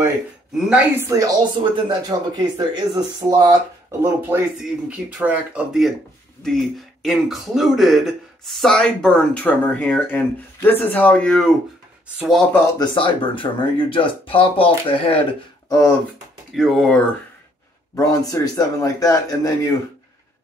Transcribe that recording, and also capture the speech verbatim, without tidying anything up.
Nicely, also within that travel case, there is a slot, a little place that you can keep track of the, the included sideburn trimmer here. And this is how you swap out the sideburn trimmer. You just pop off the head of your Braun Series seven like that, and then you